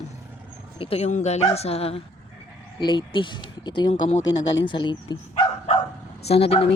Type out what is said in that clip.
Ito yung galing sa Leyte. Ito yung kamote na galing sa Leyte. Sana din namin.